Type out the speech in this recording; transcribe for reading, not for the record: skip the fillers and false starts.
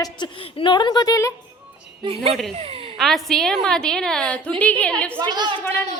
ಅಷ್ಟು ನೋಡೋಣ ಗೊತ್ತಿಲ್ಲ. ನೋಡ್ರಿ, ಆ ಸೇಮ್ ಅದೇನ ತುಟಿಗೆ ಲಿಪ್ಸ್ಟಿಕ್ ಹಚ್ಕೊಂಡ.